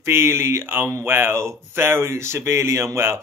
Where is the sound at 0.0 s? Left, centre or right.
Right.